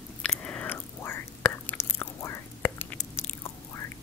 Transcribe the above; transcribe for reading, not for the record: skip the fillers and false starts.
Work, work, work.